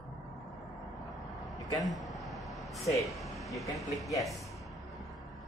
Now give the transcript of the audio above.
You can click yes.